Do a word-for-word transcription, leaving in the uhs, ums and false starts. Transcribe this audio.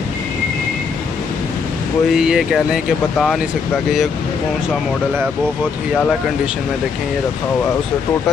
कोई ये कह लें कि बता नहीं सकता कि ये कौन सा मॉडल है। बहुत ही आला कंडीशन में देखें ये रखा हुआ है। उस टोटल।